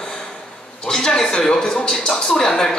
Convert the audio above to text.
긴장했어요. 옆에서 혹시 쩍 소리 안 날까?